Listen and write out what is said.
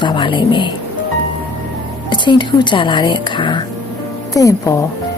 သွားပါလိမ့်မယ်။အချိန်တစ်ခုကြာလာတဲ့အခါသင့်ပေါ်